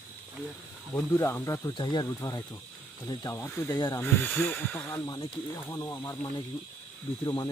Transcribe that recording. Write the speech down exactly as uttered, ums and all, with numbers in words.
বন্ধুরা, আমরা তো যাই আর বুধবার হয়তো তাহলে যাওয়ার তো যাই, আর আমি নিজেও অতখান মানে কি এখনও আমার মানে কি ভিতরে মানে।